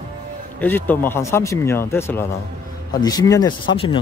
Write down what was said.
이 집도 뭐 한 30년 됐을라나. 한 20년에서 30년.